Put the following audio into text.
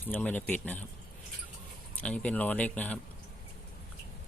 ยังไม่ได้ปิดนะครับ อันนี้เป็นล้อเล็กนะครับ